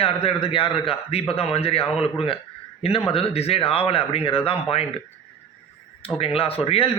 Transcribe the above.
அடுத்த இடத்துக்கு யார் இருக்கா? தீபகா மஞ்சரி, அவங்களுக்கு கொடுங்க. இன்னும் அது வந்து டிசைட் ஆகலை அப்படிங்கிறது தான் பாயிண்ட். ஓகேங்களா? So real.